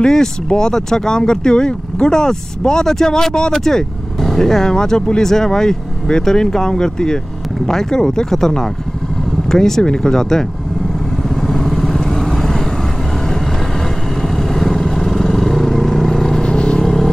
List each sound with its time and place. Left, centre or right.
0.0 s speech: centre
9.5 s speech: centre
11.2 s vehicle: centre
14.2 s vehicle: centre
16.4 s vehicle: left
16.8 s vehicle: centre